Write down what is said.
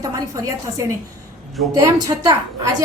તમારી ફરિયાદ થશે નહીં. તેમ છતાં આજે.